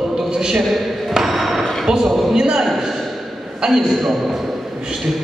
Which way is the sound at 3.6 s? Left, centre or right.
Centre.